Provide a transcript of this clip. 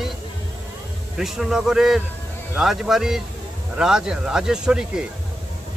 কৃষ্ণনগরের রাজবাড়ির রাজেশ্বরীকে।